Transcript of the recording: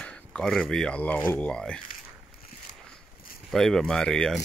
Karvialla ollaan. Päivämääriä en.